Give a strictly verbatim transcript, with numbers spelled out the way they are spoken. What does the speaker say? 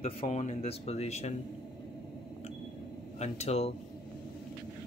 The phone in this position until.